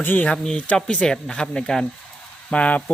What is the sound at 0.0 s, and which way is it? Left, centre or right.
Speech, left.